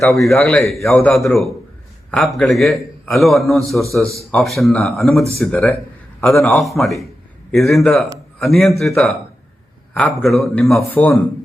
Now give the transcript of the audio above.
ತಾವು ಈಗಾಗಲೇ ಯಾವುದಾದರೂ ಆ್ಯಪ್ಗಳಿಗೆ hello unknown sources ಆಪ್ಷನ್ನ ಅನುಮತಿಸಿದ್ದರೆ ಅದನ್ನು ಆಫ್ ಮಾಡಿ. ಇದರಿಂದ ಅನಿಯಂತ್ರಿತ ಆ್ಯಪ್ಗಳು ನಿಮ್ಮ ಫೋನ್.